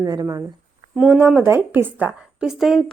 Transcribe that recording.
നേരമാണ്. മൂന്നാമതായി പിസ്ത. പിസ്തയിൽ